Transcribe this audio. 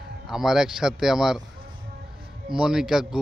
আমার একসাথে আমার মনি কাকু।